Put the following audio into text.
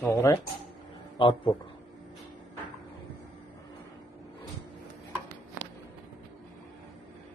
Alright, output.